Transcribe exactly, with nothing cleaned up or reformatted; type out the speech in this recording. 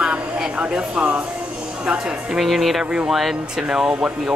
Mom and order for daughter. You mean you need everyone to know what we